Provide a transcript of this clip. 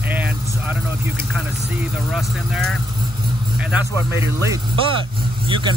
And I don't know if you can kind of see the rust in there, and that's what made it leak. But you can